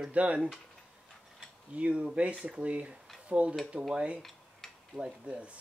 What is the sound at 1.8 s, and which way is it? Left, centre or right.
Speech, right.